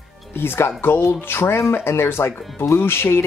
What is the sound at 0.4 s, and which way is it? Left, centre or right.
Speech, left.